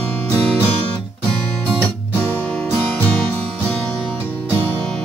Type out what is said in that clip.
(no speech)